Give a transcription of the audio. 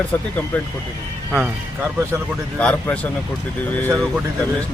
ಸತಿ ಕಂಪ್ಲೇಂಟ್ ಕೊಟ್ಟಿದ್ದೀವಿ. ಕಾರ್ಪೊರೇಷನ್ ಕೊಟ್ಟಿದ್ದೀವಿ. ಕಾರ್ಪೊರೇಷನ್ ಕೊಟ್ಟಿದ್ದೀವಿ. ಕಮಿಷನರ್ ಕೊಟ್ಟಿದ್ದೀವಿ.